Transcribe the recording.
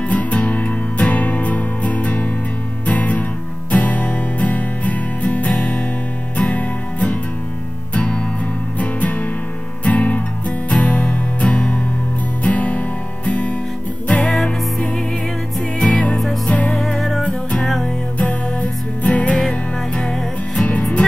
You'll never see the tears I shed or know how your voice rings in my head. It's